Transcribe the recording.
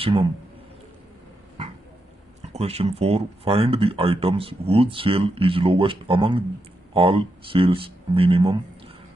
Question 4. Find the items whose sale is lowest among all sales minimum.